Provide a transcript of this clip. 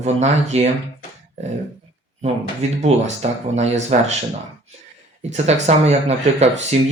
Вона є, ну, відбулась, так, вона є звершена. І це так само, як, наприклад, в сім'ї.